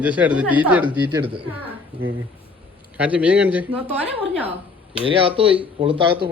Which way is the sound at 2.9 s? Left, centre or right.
Centre.